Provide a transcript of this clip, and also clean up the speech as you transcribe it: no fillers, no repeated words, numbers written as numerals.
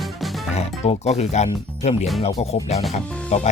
นะฮะก็คือการเพิ่มเหรียญเราก็ครบแล้วนะครับ ต่อไป